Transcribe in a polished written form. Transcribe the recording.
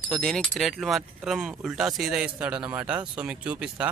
So దీనికి రేట్లు మాత్రం ఉల్టా సీదా ఇస్తాడు అనమాట. సో మీకు చూపిస్తా.